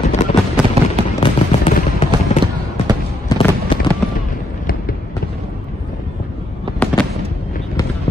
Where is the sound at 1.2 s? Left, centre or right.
Left.